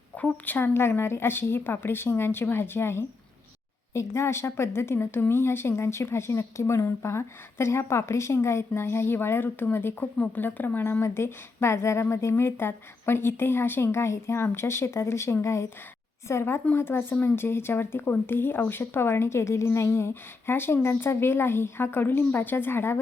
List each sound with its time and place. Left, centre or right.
0.2 s speech: left